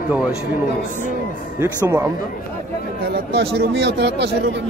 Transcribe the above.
26 ونص. يقسموا عمده؟ 13 و100 و13 400.